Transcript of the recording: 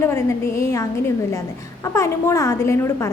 പറയുന്നുണ്ട് ഏയ് അങ്ങനെയൊന്നുമില്ലാന്ന്. അപ്പോൾ അനുമോൾ ആദിലേനോട്.